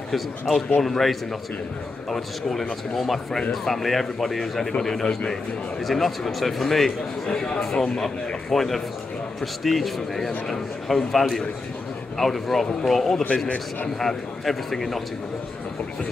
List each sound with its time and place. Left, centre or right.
0.1 s a man's voice: centre
5.8 s speech: centre
7.9 s a man's voice: centre
8.5 s a man's voice: centre